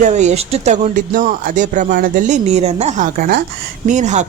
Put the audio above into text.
ರವೆ ಎಷ್ಟು ತಗೊಂಡಿದ್ನೋ ಅದೇ ಪ್ರಮಾಣದಲ್ಲಿ ನೀರನ್ನು ಹಾಕೋಣ. ನೀರು.